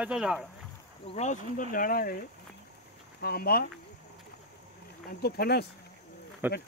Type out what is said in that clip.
झाड एवढा सुंदर झाड आहे हा आंबा आणि तो फणस.